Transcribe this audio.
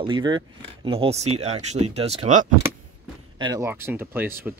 Lever, and the whole seat actually does come up and it locks into place with